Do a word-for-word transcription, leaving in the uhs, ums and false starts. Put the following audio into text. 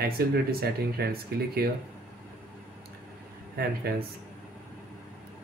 Accessibility setting friends, click here, and friends.